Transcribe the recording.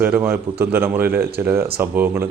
രസകരമായ പുത്തൻ തലമുറയിലെ ചില സംഭവങ്ങളും.